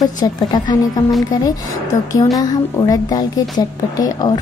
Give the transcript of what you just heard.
कुछ चटपटा खाने का मन करे तो क्यों ना हम उड़द दाल के चटपटे और।